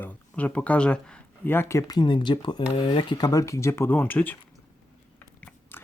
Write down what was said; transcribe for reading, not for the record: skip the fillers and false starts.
Może pokażę, jakie piny, jakie kabelki gdzie podłączyć.